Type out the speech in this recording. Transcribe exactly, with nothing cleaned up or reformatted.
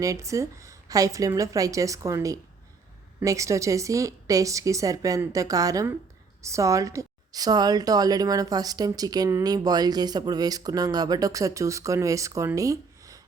Minutes high ఫ్లేమ్లో fry చేసుకోండి. Next వచ్చేసి టేస్ట్కి సరిపోయేంత కారం, salt. Salt already మనం ఫస్ట్ టైం చికెన్ని బాయిల్ చేసేటప్పుడు వేసుకున్నాం కాబట్టి ఒకసారి చూసుకొని వేసుకోండి.